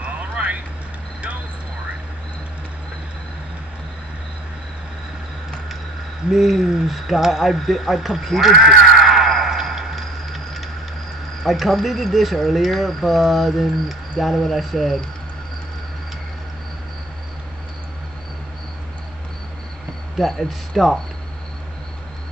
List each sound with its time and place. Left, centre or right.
0.0 s vehicle: right
6.3 s a sound: centre
11.4 s speech: centre
20.2 s speech: centre